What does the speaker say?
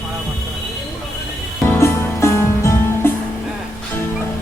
(no speech)